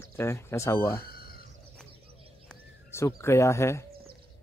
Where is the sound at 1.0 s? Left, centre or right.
Left.